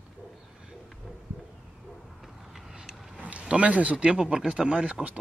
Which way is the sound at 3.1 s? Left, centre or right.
Right.